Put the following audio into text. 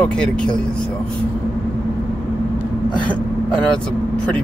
Okay to kill yourself? I know it's a pretty